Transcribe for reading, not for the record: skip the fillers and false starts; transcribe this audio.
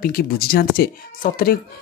ପିଙ୍କି ବୁଝିଯାଆନ୍ତି ଯେ ସତରେ।